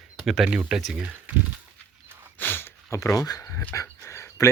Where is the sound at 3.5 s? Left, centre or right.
Left.